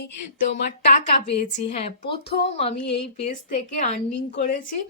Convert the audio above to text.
তোমার টাকা পেয়েছি। হ্যাঁ, প্রথম আমি এই পেজ থেকে আর্নিং করেছি।